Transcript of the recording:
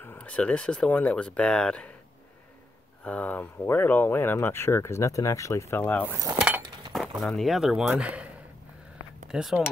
So this is the one that was bad. Where it all went, I'm not sure, because nothing actually fell out. And on the other one, this one